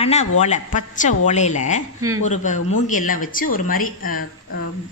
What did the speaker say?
ஓலை, பச்சை ஓலையில் ஒரு மூங்கியெல்லாம் வச்சு ஒரு மாதிரி.